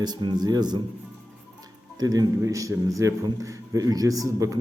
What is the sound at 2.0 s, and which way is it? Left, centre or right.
A man's voice, centre.